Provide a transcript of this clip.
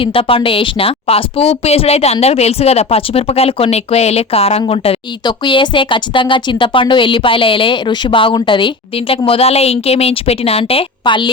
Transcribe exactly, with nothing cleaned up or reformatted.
చింతపండు వేసిన. పసుపు ఉప్పు వేసుడు అయితే అందరికి తెలుసు కదా, పచ్చిమిరపకాయలు కొన్ని ఎక్కువ వేయలే, కారంగా ఉంటది. ఈ తొక్కు వేస్తే ఖచ్చితంగా చింతపండు ఎల్లిపాయలు వేయలే, రుచి బాగుంటది. దీంట్లోకి మొదలే ఇంకేం వేయించి పెట్టినా అంటే పల్లి.